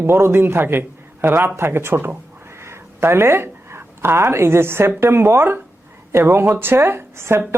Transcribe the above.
বড় দিন থাকে, রাত থাকে ছোট। তাইলে আর এই যে সেপ্টেম্বর এবং হচ্ছে সেপ্টেম্বর।